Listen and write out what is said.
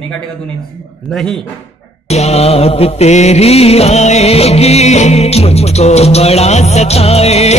नहीं काटेगा तूने? नहीं। याद तेरी आएगी मुझको बड़ा सताए।